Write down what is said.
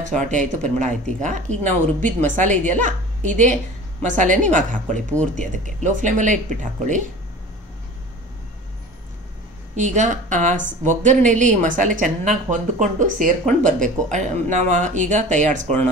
ಸಾಟೆ ಆಯಿತು, ಪರಿಮಳ ಆಯಿತು. ಈಗ ನಾವು ರುಬ್ಬಿದ ಮಸಾಲೆ ಇದೆಯಲ್ಲ, ಇದೇ ಮಸಾಲೆನ ಇವಾಗ ಹಾಕ್ಕೊಳ್ಳಿ ಪೂರ್ತಿ. ಅದಕ್ಕೆ ಲೋ ಫ್ಲೇಮಲ್ಲೇ ಇಟ್ಬಿಟ್ಟು ಹಾಕ್ಕೊಳ್ಳಿ. ಈಗ ಆ ಒಗ್ಗರಣೆಯಲ್ಲಿ ಮಸಾಲೆ ಚೆನ್ನಾಗಿ ಹೊಂದ್ಕೊಂಡು ಸೇರ್ಕೊಂಡು ಬರಬೇಕು. ನಾವು ಈಗ ಕೈ ಆಡಿಸ್ಕೊಳ್ಳೋಣ.